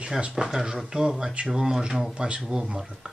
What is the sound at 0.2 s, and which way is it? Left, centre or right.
Speech, right.